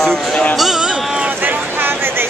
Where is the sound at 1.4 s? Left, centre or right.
Right.